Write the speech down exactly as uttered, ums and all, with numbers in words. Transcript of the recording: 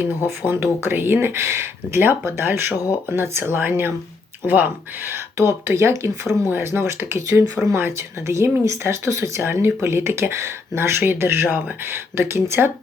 Фонду України для подальшого надсилання вам. Тобто, як інформує, знову ж таки, цю інформацію надає Міністерство соціальної політики нашої держави. До кінця.